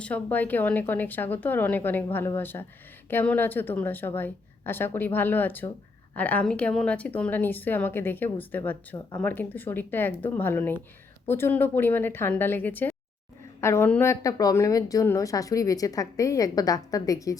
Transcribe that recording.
সবাইকে অনেক অনেক স্বাগত আর অনেক অনেক ভালোবাসা। কেমন আছো তোমরা সবাই? আশা করি ভালো আছো। আর আমি কেমন আছি তোমরা নিশ্চয়ই আমাকে দেখে বুঝতে পারছো। আমার কিন্তু শরীরটা একদম ভালো নেই, প্রচণ্ড পরিমাণে ঠান্ডা লেগেছে। আর অন্য একটা প্রবলেমের জন্য শাশুড়ি বেঁচে থাকতেই একবার ডাক্তার দেখিয়েছি।